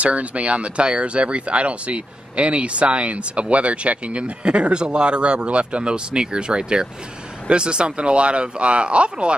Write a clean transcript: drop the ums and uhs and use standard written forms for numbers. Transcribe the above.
Concerns me on the tires. I don't see any signs of weather checking, and there's a lot of rubber left on those sneakers right there. This is something often a lot